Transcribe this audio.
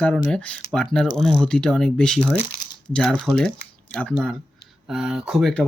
কারণে পার্টনার অনুভূতিটা অনেক বেশি হয়, যার ফলে আপনার খুব একটা।